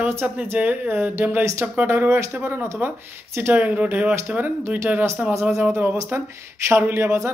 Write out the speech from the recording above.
হচ্ছে আপনি যে ডেমরা স্টাফ কোয়ার্টার হয়ে আসতে পারেন অথবা চিটাগাং রোড হয়েও আসতে পারেন। দুইটার রাস্তা মাঝামাঝি আমাদের অবস্থান, সারুলিয়া বাজার।